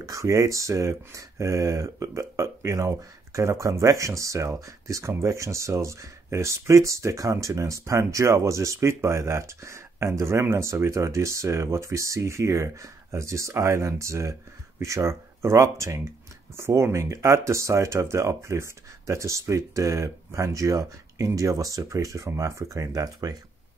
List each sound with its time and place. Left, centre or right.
0.0 s speech: right